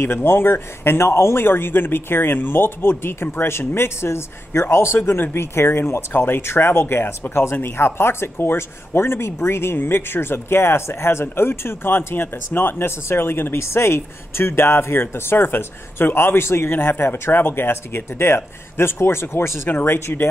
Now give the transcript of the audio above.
Even longer. And not only are you going to be carrying multiple decompression mixes, you're also going to be carrying what's called a travel gas, because in the hypoxic course, we're going to be breathing mixtures of gas that has an O2 content that's not necessarily going to be safe to dive here at the surface. So obviously you're going to have to have a travel gas to get to depth. This course, of course, is going to rate you down.